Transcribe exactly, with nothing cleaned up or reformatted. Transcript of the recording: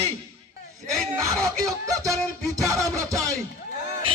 এই নারকীয় অত্যাচারের বিচার আমরা চাই।